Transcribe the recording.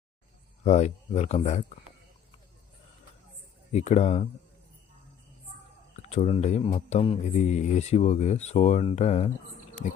Hi, welcome back. ఇక్కడ చూడండి, మొత్తం ఇది ఏసీ బోగి. సో అంటే.